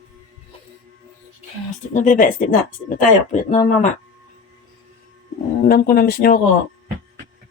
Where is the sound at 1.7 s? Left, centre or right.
Left.